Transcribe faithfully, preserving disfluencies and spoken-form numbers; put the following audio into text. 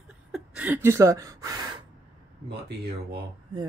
Just like... Might be here a while. Yeah.